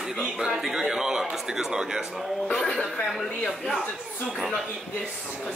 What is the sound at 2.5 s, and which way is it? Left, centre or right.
Speech, centre.